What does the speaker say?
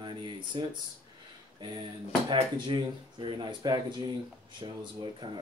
And packaging, very nice packaging, shows what kind of